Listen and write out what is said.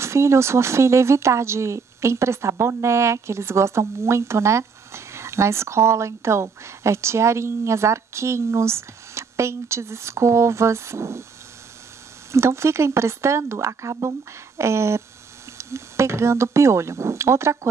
Filho ou sua filha, evitar de emprestar boné, que eles gostam muito, né? Na escola, então, tiarinhas, arquinhos, pentes, escovas. Então, fica emprestando, acabam pegando piolho. Outra coisa.